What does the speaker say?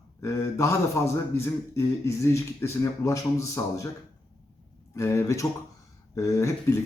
Daha da fazla bizim izleyici kitlesine ulaşmamızı sağlayacak. Ve çok hep birlikte.